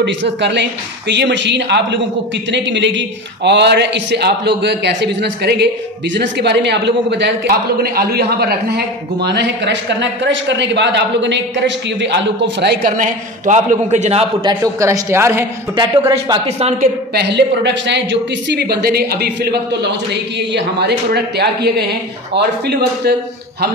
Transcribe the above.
Discuss कर लें कि ये मशीन आप लोगों को कितने की मिलेगी और इससे आप लोग कैसे बिजनेस करेंगे। बिजनेस के बारे में आप लोगों को बताया कि आप लोगों ने आलू यहाँ पर रखना है, घुमाना है, क्रश करना है। क्रश करने के बाद आप लोगों ने क्रश किए हुए आलू को फ्राई करना है, तो आप लोगों के जनाब पोटैटो क्रश तैयार है। पोटैटो क्रश पाकिस्तान के पहले प्रोडक्ट्स हैं जो किसी भी बंदे ने अभी फिल वक्त तो लॉन्च नहीं किए। ये हमारे प्रोडक्ट तैयार किए गए हैं और फिल वक्त हम।